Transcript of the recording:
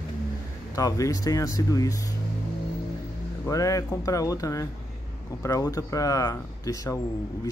Talvez tenha sido isso. Agora é comprar outra, né? Comprar outra pra deixar o